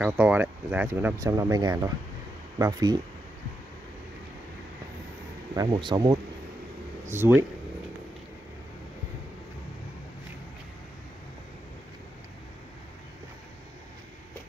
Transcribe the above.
Cao to đấy, giá chỉ có 550.000 thôi, bao phí. Mã 161 duối.